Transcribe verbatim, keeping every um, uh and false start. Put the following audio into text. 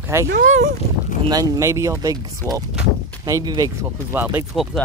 Okay? No! And then maybe your big swap. Maybe big swap as well. Big swap's